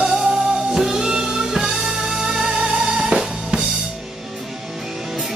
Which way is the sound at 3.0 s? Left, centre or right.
Centre.